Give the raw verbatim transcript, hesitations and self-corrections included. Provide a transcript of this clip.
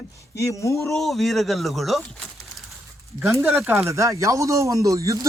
ಈ ಮೂರು ವೀರಗಲ್ಲುಗಳು ಗಂಗರ ಕಾಲದ ಯಾವುದೋ ಒಂದು ಯುದ್ಧ.